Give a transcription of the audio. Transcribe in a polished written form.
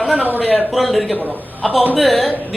நம்மளுடைய குரல் நெரிக்கப்படும். அப்போ வந்து.